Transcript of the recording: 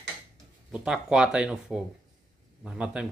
Botar quatro aí no fogo. Nós matamos.